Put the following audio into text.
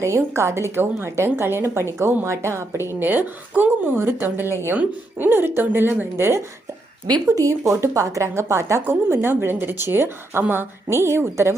காதலிக்கவும் மாட்டேன், கல்யாணம் பண்ணிக்கவும் மாட்டேன் அப்படின்னு குங்குமம் ஒரு தொண்டிலையும் இன்னொரு தொண்டில் வந்து விபூதியும் போட்டு பார்க்குறாங்க. பார்த்தா குங்குமம் தான் விழுந்துருச்சு. அம்மா நீயே உத்தரவு.